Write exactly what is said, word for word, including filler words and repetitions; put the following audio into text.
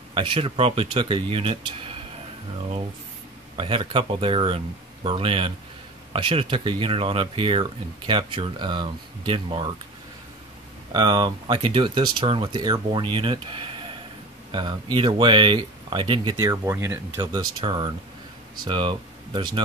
I should have probably took a unit. You know, I had a couple there in Berlin. I should have took a unit on up here and captured um, Denmark. Um, I can do it this turn with the airborne unit. Um, either way, I didn't get the airborne unit until this turn, so there's no